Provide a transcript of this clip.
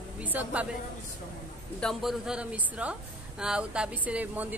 ବିଶଦ ଭାବେ ଡମ୍ବରୁଧର ମିଶ୍ର ଆଉ ତା ବିଷୟରେ ମନ୍ଦିର।